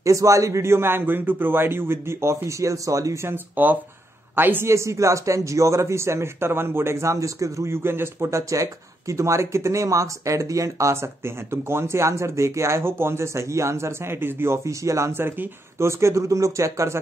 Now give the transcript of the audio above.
इस वाली वीडियो में I am going to provide you with the official solutions of ICSE class 10 geography semester 1 board exam, जिसके through you can just put a check कि तुम्हारे कितने marks at the end आ सकते हैं, तुम कौन से आंसर दे के आए हो, कौन से सही आंसर्स हैं। It is the official answer key, तो उसके थ्रू तुम लोग चेक कर सकते।